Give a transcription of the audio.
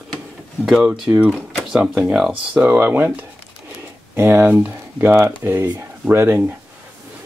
Go to something else. So I went and got a Redding.